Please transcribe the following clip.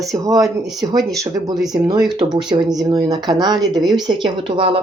Сьогодні, що ви були зі мною, хто був сьогодні зі мною на каналі, дивився, як я готувала.